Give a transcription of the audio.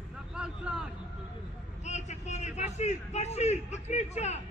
Na palcach! Palcach, panie, Wasi, Wasi, do krycia!